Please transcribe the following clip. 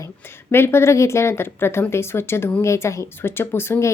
बेलपत्र घेतल्यानंतर प्रथम ते स्वच्छ धुवून घ्यायचं आहे, स्वच्छ पुसून घ्यायचं.